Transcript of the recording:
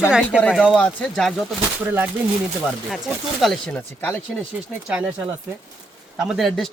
করে দেওয়া আছে, যার যত পিস করে লাগবে নিয়ে নিতে পারবে। প্রচুর কালেকশন আছে, কালেকশনের শেষ নেই। চায়না শাল আছে। আমাদের অ্যাড্রেস।